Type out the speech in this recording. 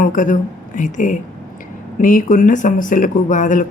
కదూ. అయితే నీకున్న సమస్యలకు, బాధలకు.